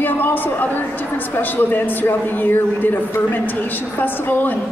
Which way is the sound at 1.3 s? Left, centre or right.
Left.